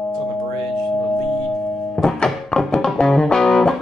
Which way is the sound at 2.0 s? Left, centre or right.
Centre.